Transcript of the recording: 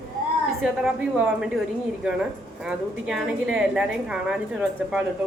Physiotherapy പോകാൻ വേണ്ടി ഒരുങ്ങിയിരിക്കുകയാണ്. ആദൂട്ടിക്കാണെങ്കിൽ എല്ലാവരെയും കാണാഞ്ഞിട്ടൊരു ഒച്ചപ്പാട് കേട്ടോ.